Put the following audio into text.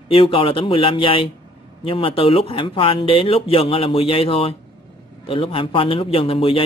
Yêu cầu là tính 15 giây, nhưng mà từ lúc hãm phanh đến lúc dừng là 10 giây thôi. Từ lúc hãm phanh đến lúc dừng thì 10 giây.